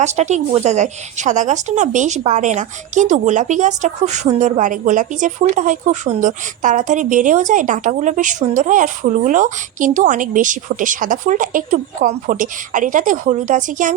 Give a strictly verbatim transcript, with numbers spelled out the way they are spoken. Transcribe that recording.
গাছটা ঠিক বোঝা যায়। সাদা গাছটা না বেশ বাড়ে না, কিন্তু গোলাপি গাছটা খুব সুন্দর বাড়ে। গোলাপি যে ফুলটা হয় খুব সুন্দর, তাড়াতাড়ি বেড়েও যায়, ডাঁটাগুলো বেশ সুন্দর হয় আর ফুলগুলোও কিন্তু অনেক বেশি ফোটে। সাদা ফুলটা একটু কম ফোটে। আর এটাতে হলুদ আছে কি আমি।